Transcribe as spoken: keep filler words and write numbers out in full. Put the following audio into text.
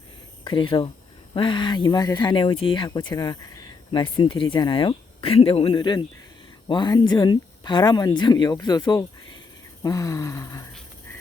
그래서 와, 이 맛에 산에 오지 하고 제가 말씀드리잖아요. 근데 오늘은 완전 바람 한 점이 없어서 와.